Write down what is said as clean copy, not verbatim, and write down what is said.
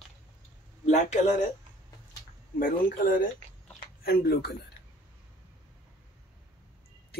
Black colour है, maroon colour है and blue colour है।